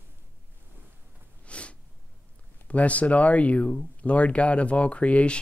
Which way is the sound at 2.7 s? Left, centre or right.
Left.